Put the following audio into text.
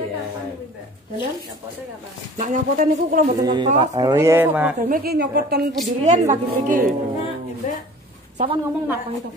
Dalem? Nak nyopote niku kula mboten ngertos. Pak Riyen, Mak. Programe iki nyopot ten pundi riyen lagi mriki. Sampeyan ngomong nak pang.